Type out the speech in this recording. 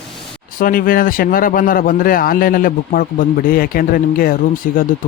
So ನೀವೇನಾದರೂ ಶನಿವಾರ ಭಾನುವಾರ ಬಂದರೆ ಆನ್ಲೈನಲ್ಲೇ ಬುಕ್ ಮಾಡ್ಕೊಂಡು ಬಂದುಬಿಡಿ, ಯಾಕೆಂದರೆ ನಿಮಗೆ ರೂಮ್ ಸಿಗೋದು.